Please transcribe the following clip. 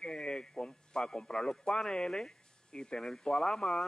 Para comprar los paneles y tener toda la mano.